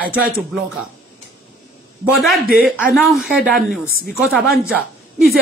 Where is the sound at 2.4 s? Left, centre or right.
Right.